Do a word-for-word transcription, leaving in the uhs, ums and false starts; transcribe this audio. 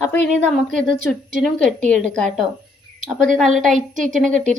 അപ്പോൾ ഇനി നമുക്കിത് ചുറ്റിനും കെട്ടിയെടുക്കാം കേട്ടോ. അപ്പോൾ ഇത് നല്ല ടൈറ്റ് ആയിട്ട് തന്നെ കെട്ടി.